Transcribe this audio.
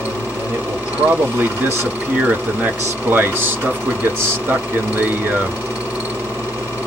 And it will probably disappear at the next splice. Stuff would get stuck in the